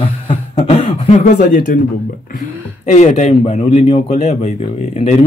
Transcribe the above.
Unakosaje 10 bob bana? Eh, hiyo time bana uliniokolea, by the way, and I.